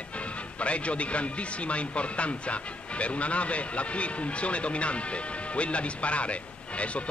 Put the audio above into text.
Pregio di grandissima importanza per una nave la cui funzione dominante, quella di sparare, è sotto.